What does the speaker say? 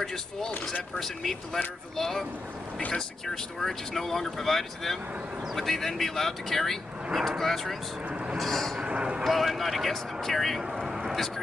Is full, does that person meet the letter of the law? Because secure storage is no longer provided to them, would they then be allowed to carry into classrooms? While I'm not against them carrying, this